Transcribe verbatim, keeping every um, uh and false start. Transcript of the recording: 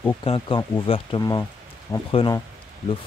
Aucun camp ouvertement en prenant le.